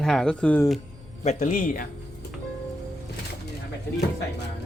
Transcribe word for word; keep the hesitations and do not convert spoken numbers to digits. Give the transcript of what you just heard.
ญหาก็คือแบตเตอรี่อ่ะ นี่นะครับแบตเตอรี่ที่ใส่มา